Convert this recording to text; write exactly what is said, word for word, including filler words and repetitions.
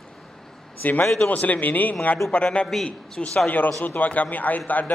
Si Madinatul Muslim ini mengadu pada Nabi, susah ya Rasul, tempat kami air tak ada.